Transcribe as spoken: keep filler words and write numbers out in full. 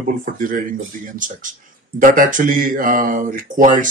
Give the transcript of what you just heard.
For the rearing of the insects. That actually uh, requires.